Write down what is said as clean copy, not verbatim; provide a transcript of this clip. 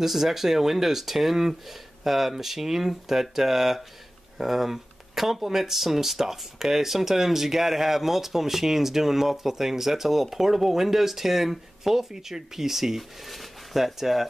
This is actually a Windows 10 machine that complements some stuff, okay? Sometimes you got to have multiple machines doing multiple things. That's a little portable Windows 10 full-featured PC that